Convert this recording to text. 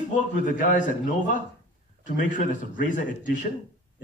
Worked with the guys at Nova to make sure there's a Razer edition.